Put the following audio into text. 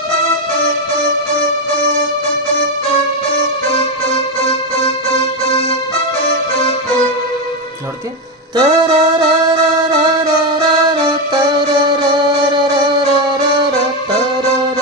ನೋಡ್ತಿ.